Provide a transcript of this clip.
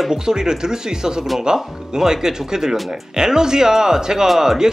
목소리를 들을 수 있어서 그런가? 음악이 꽤 좋게 들렸네. 엘러지아 제가.